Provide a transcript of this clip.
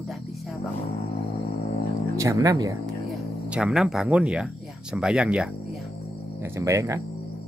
Udah bisa bangun. Jam 6 ya? Iya. Jam 6 bangun ya? Iya. Sembayang ya? Iya. Ya sembayang kan?